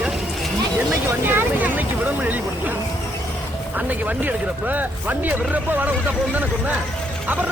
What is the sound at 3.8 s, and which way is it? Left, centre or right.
Speech, right.